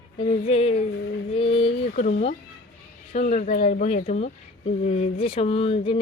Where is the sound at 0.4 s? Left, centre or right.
Centre.